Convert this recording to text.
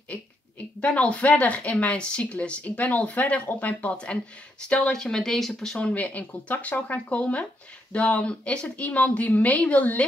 Ik ben al verder in mijn cyclus. Ik ben al verder op mijn pad. En stel dat je met deze persoon weer in contact zou gaan komen, dan is het iemand die mee wil.